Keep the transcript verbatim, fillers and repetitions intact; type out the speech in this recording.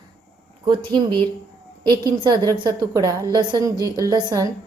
कोथिंबीर, एक इंच अद्रकचा तुकडा, लसण जी लसण.